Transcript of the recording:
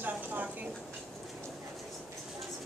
Stop talking.